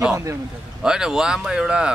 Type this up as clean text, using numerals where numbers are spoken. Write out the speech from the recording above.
होइन, उहाँमा एउटा।